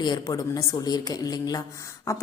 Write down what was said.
ஏற்படும்னு சொல்லியிருக்கேன் இல்லைங்களா?